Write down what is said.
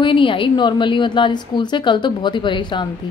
हुई नहीं I normally, मतलब आज स्कूल से, कल तो बहुत ही परेशान थी।